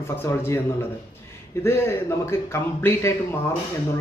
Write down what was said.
Reflexology എന്നുള്ളത്. ഇത് നമുക്ക് കംപ്ലീറ്റ് ആയിട്ട് മാറും എന്നുള്ള.